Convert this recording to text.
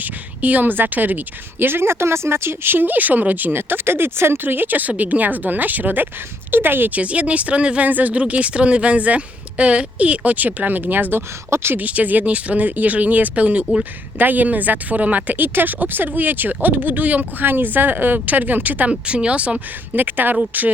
I ją zaczerwić. Jeżeli natomiast macie silniejszą rodzinę, to wtedy centrujecie sobie gniazdo na środek i dajecie z jednej strony węzę, z drugiej strony węzę i ocieplamy gniazdo. Oczywiście z jednej strony, jeżeli nie jest pełny ul, dajemy zatworomatę i też obserwujecie, odbudują, kochani, zaczerwią, czy tam przyniosą nektaru, czy